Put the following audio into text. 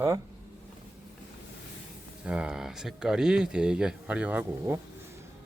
자, 색깔이 되게 화려하고.